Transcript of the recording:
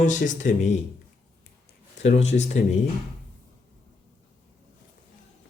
시스템이.